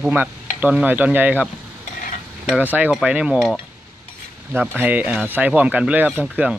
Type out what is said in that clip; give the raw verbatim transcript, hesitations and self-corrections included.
ผู้มักตอนหน่อยตอนใหญ่ครับ แล้วก็ใส่เข้าไปในหม้อ ครับให้ใส่พร้อมกันไปเลยครับทั้งเครื่อง